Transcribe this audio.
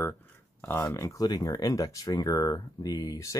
Including your index finger, the